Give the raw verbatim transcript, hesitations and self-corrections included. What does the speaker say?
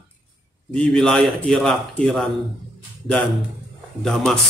di wilayah Irak, Iran, dan Damas.